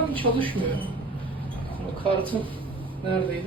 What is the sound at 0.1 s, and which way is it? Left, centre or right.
Speech, centre.